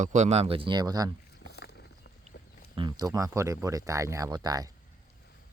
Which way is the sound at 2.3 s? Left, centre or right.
Left.